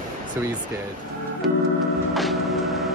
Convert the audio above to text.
So he's scared.